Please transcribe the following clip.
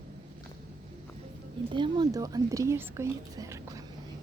Йдемо до Андріївської церкви.